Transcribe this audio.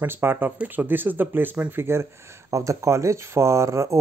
Part of it. So this is the placement figure of the college for.